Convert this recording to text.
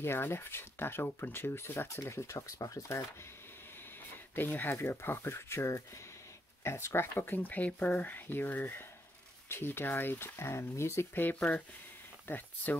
Yeah, I left that open too, so that's a little tuck spot as well. Then you have your pocket with your scrapbooking paper, your tea-dyed music paper, that's so